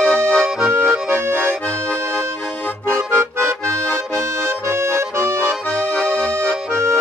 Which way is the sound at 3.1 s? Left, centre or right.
Right.